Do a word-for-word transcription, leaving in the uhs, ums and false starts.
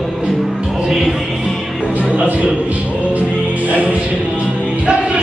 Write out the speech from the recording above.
Sì, let's go. Eccoci.